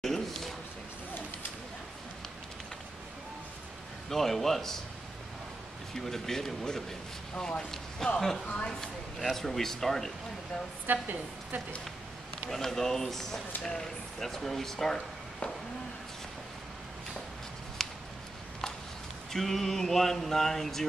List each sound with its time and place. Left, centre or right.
0.0 s a sound: centre
4.1 s speech: centre
5.9 s speech: centre
10.9 s a woman's voice: right
12.4 s speech: centre
17.8 s a sound: centre
19.3 s speech: centre